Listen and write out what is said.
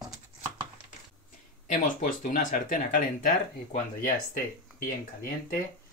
Hemos puesto una sartén a calentar y cuando ya esté bien caliente,